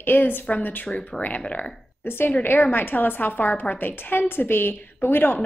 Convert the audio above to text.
is from the true parameter. The standard error might tell us how far apart they tend to be, but we don't